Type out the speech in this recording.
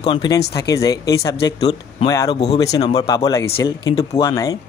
Confidence থাকে যে এই ছাবজেক্টটোত মই আৰু বহু বেছি নম্বৰ পাব লাগিছিল, কিন্তু পোৱা নাই।